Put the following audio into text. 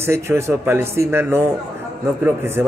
Hecho eso Palestina, no creo que se